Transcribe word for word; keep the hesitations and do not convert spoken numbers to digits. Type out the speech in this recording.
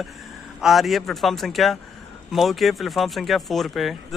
आ रही है प्लेटफॉर्म संख्या मऊ के प्लेटफॉर्म संख्या फोर पे।